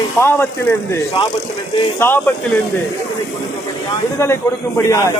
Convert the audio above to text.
பாவத்திலிருந்து, சாபத்திலிருந்து, சாபத்திலிருந்து விடுதலை கொடுக்கும்படியாய்.